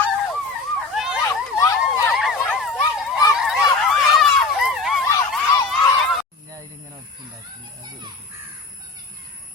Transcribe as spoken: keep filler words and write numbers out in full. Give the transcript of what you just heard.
പിന്നെ അതിലിങ്ങനെ ഉണ്ടാക്കി അത്.